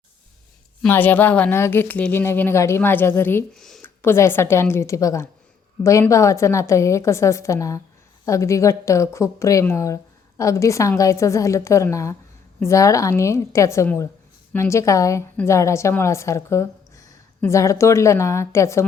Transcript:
माझ्या भावानं घेतलेली नवीन गाडी माझ्या घरी पूजायसाठी आणली होती बघा. बहीण भावाचं नातं हे कसं असतं ना, अगदी घट्ट, खूप प्रेमळ. अगदी सांगायचं झालं तर ना, झाड आणि त्याचं मूळ म्हणजे काय, झाडाच्या मुळासारखं. झाड तोडलं ना त्याचं.